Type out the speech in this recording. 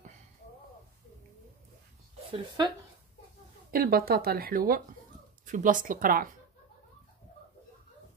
فلفل، البطاطا الحلوة في بلاصة القرعة.